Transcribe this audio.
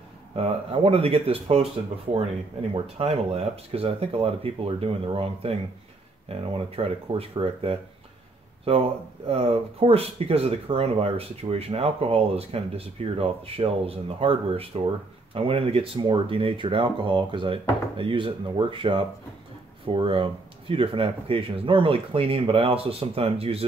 I wanted to get this posted before any more time elapsed because I think a lot of people are doing the wrong thing, and I want to try to course correct that. So, of course, because of the coronavirus situation, alcohol has kind of disappeared off the shelves in the hardware store. I went in to get some more denatured alcohol because I use it in the workshop for a few different applications. Normally cleaning, but I also sometimes use